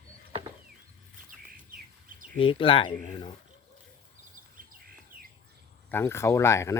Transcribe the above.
มีอีกหลายนะเนาะ ตังเขาหลายขนาด